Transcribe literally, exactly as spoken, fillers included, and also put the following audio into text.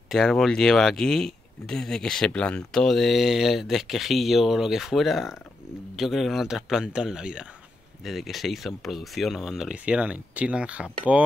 Este árbol lleva aquí desde que se plantó de, de esquejillo o lo que fuera. Yo creo que no lo han trasplantado en la vida. Desde que se hizo en producción o donde lo hicieran, en China, en Japón.